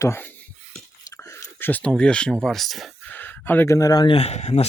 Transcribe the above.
tą wierzchnią warstwę. Ale generalnie na